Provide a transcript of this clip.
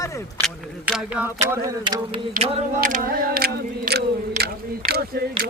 পরের জায়গা পরের জমি ঘর বানায় আমি রই, আমি তো সেই।